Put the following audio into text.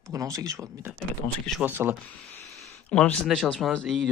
Bugün 18 Şubat mıydı? Evet, 18 Şubat Salı. Umarım sizin de çalışmanız iyi gidiyor.